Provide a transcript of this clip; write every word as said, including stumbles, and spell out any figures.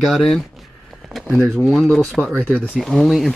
Got in, and there's one little spot right there. That's the only